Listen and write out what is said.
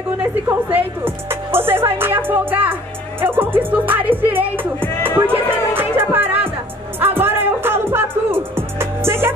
Nesse conceito, você vai me afogar. Eu conquisto os mares direito, porque você não entende a parada. Agora eu falo pra tu. Você quer